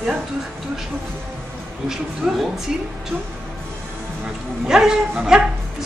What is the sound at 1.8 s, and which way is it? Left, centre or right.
Speech, centre.